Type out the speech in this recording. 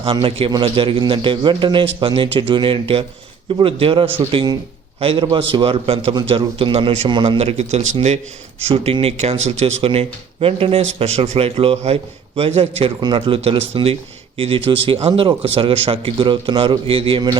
అన్నకి ఏమైనా జరిగిందంటే వెంటనే స్పందించే జూనియర్ ఎన్టీఆర్ ఇప్పుడు దేవరా షూటింగ్ హైదరాబాద్ శివారు ప్రాంతంలో జరుగుతుందన్న విషయం మనందరికీ తెలిసిందే. షూటింగ్ని క్యాన్సిల్ చేసుకుని వెంటనే స్పెషల్ ఫ్లైట్లో వైజాగ్ చేరుకున్నట్లు తెలుస్తుంది. ఇది చూసి అందరూ ఒక్కసారిగా షాక్కి గురవుతున్నారు. ఏది ఏమైనా.